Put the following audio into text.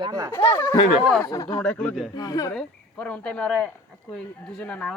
দুটোটা এক লগে। পরে? পরে উনতে আমি ওরে কই দুজনে না।